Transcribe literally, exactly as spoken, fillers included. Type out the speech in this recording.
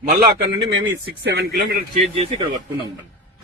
మళ్ళీ అక్కడ నుండి మేము ఈ six seven kilometre chase చేసి ఇక్కడ పట్టుకున్నాం మళ్ళీ.